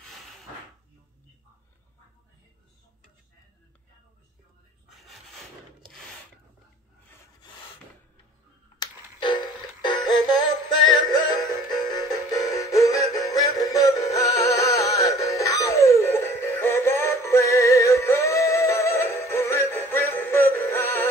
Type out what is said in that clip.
Come on, Santa, well, it's Christmas time. Come on, Santa, well, it's Christmas time.